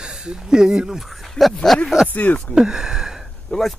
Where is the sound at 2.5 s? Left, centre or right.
Centre.